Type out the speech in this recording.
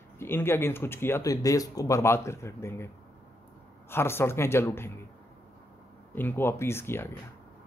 कि इनके अगेंस्ट कुछ किया तो ये देश को बर्बाद करके रख देंगे, हर सड़कें जल उठेंगी। इनको अपीज़ किया गया।